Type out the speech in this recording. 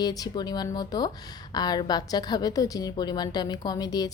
দিয়েছি পরিমাণ মতো। আর বাচ্চা খাবে তো চিনির পরিমাণটা আমি কমই দিয়েছি।